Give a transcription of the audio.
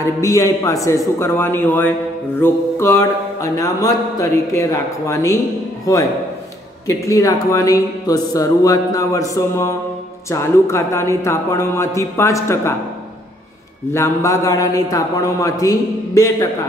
RBI પાસે શું કરવાની હોય? રોકડ અનામત તરીકે રાખવાની હોય. કેટલી રાખવાની? તો શરૂઆતના વર્ષોમાં ચાલુ ખાતાની થાપણોમાંથી 5%, લાંબા ગાળાની થાપણોમાંથી 2%.